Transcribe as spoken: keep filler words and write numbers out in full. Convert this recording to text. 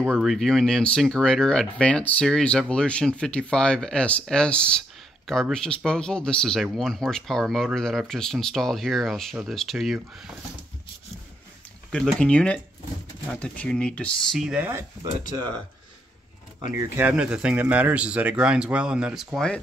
We're reviewing the InSinkErator Advanced Series Evolution fifty-five S S garbage disposal. This is a one horsepower motor that I've just installed here. I'll show this to you. Good looking unit. Not that you need to see that, but uh, under your cabinet, the thing that matters is that it grinds well and that it's quiet.